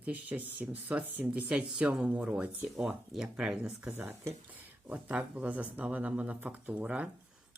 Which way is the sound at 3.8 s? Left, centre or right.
Right.